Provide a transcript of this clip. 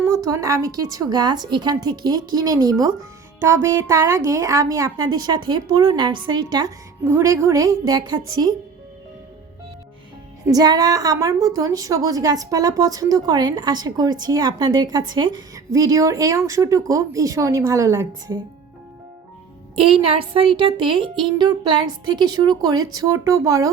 মতন আমি কিছু গাছ এখান থেকে কিনে নিব। তবে তার আগে আমি আপনাদের সাথে পুরো নার্সারিটা ঘুরে ঘুরে দেখাচ্ছি। যারা আমার মতন সবুজ গাছপালা পছন্দ করেন, আশা করছি আপনাদের কাছে ভিডিওর এই অংশটুকু ভীষণই ভালো লাগছে। এই নার্সারিটাতে ইনডোর প্ল্যান্টস থেকে শুরু করে ছোট বড়।